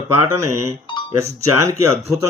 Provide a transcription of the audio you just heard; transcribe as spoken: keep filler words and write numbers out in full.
పాటని ఎస్ జానకి అద్భుతంగా.